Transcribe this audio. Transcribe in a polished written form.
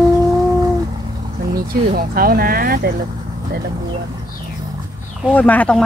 มันมีชื่อของเขานะ แต่ละบัว โอ้ยมาต้อง